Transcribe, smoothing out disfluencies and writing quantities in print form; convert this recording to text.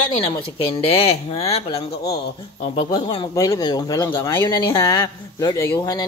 Ni namo si Kende, ha, palangga oh. Oh, pagpahilo magpahilo pero palangga maayo na ni ha. Lord, ayuhan na.